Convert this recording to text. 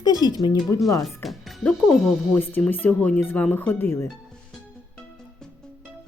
Скажіть мені, будь ласка, до кого в гості ми сьогодні з вами ходили?